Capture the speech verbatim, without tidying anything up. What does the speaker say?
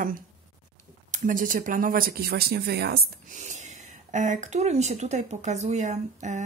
Będziecie planować jakiś właśnie wyjazd, który mi się tutaj pokazuje.